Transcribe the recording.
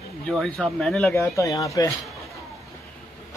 जो हिसाब मैंने लगाया था यहाँ पे।